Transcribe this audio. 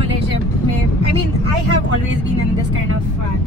Relationship में, I mean, I have always been in this kind of.